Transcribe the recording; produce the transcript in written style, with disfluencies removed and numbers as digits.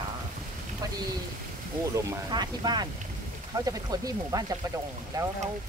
พอดี โอ้ลมมา พระที่บ้านเขาจะเป็นคนที่หมู่บ้านจำปาดง แล้วเขา